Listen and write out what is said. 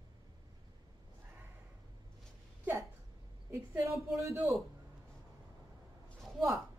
4. Excellent pour le dos. 3.